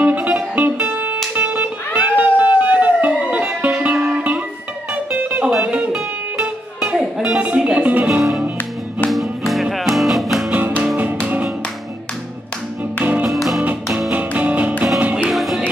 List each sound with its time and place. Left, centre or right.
0.0 s music: right
9.1 s music: centre
13.0 s music: centre
13.3 s music: centre
14.1 s music: right
15.3 s music: centre